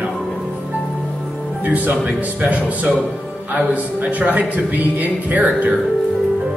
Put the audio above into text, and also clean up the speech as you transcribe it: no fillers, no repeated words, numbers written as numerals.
Do something special. So I tried to be in character.